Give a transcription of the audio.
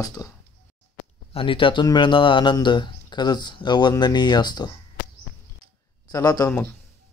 असतो आणि त्यातून मिळणारा आनंद खरंच अवर्णनीय असतो. चला तर मग.